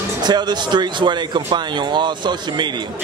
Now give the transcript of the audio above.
Tell the streets where they can find you on all social media.